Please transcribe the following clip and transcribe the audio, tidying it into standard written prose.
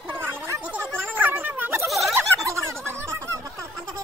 देखिए।